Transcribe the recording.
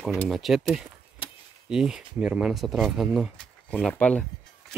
Con el machete y mi hermana está trabajando con la pala.